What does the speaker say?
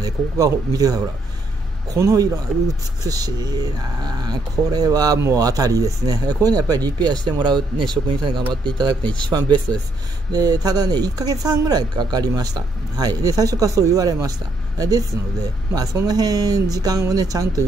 ここが見てください、ほら。この色は美しいな。これはもう当たりですね。こういうのやっぱりリペアしてもらうね、職人さんに頑張っていただくのが一番ベストです。で、ただね、1ヶ月半ぐらいかかりました。はい。で、最初からそう言われました。ですので、まあ、その辺、時間をね、ちゃんと